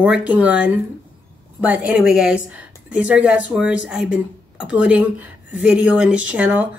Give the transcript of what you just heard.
Working on. But anyway, guys, these are God's words. I've been uploading video in this channel.